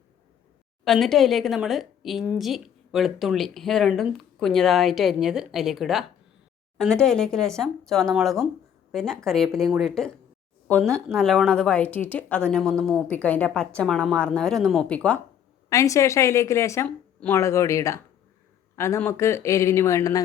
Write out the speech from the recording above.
എന്നിട്ട് അതിലേക്ക് നമ്മൾ ഇഞ്ചി, വെളുത്തുള്ളി ഇത് രണ്ടും കുഞ്ഞതായിട്ട് അരിഞ്ഞത് അതിലേക്ക് ഇടുക. എന്നിട്ട് അതിലേക്ക് ലേശം ചുവന്ന മുളകും പിന്നെ കറിവേപ്പിലയും കൂടി ഇട്ട് ഒന്ന് നല്ലവണ്ണം അത് വഴറ്റിയിട്ട് അതിനെ ഒന്ന് മൂപ്പിക്കുക. അതിന്റെ പച്ച മണം മാറുന്നവരൊന്ന് മൂപ്പിക്കുക. അതിന് ശേഷം അതിലേക്ക് ലേശം മുളക് പൊടി ഇടുക. അത് നമുക്ക് എരിവിന് വേണ്ടുന്ന.